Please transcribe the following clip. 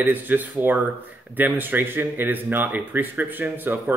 It is just for demonstration. It is not a prescription. So of course,